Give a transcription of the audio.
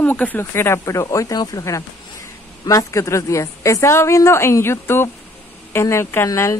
Como que flojera, pero hoy tengo flojera más que otros días. Estaba viendo en YouTube, en el canal.